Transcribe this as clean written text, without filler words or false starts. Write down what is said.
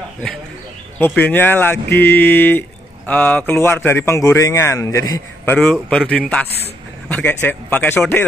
Mobilnya lagi keluar dari penggorengan, jadi baru dintas pakai sotil.